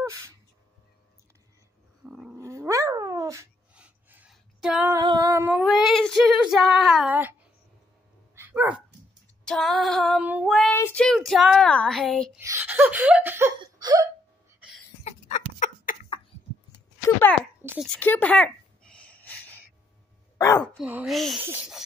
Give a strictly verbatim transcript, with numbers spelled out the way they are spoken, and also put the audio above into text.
Dumb ways to die. Dumb ways to die. Cooper, it's Cooper.